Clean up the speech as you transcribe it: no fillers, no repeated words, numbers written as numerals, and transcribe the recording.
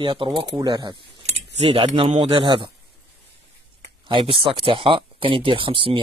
فيها trois couleurs هذا. زيد عندنا الموديل هذا، هاي بال sac تاعها كان يدير 500.